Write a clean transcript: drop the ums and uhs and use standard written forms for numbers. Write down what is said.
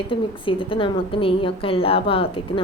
Mix ചെയ്തിട്ട് നമുക്ക് നെയ്യൊക്കെ എല്ലാ ഭാഗത്തേക്കും.